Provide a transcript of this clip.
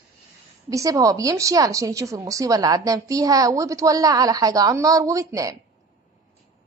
بيسيبها وبيمشي علشان يشوف المصيبة اللي عدنان فيها، وبتولع على حاجة على النار وبتنام.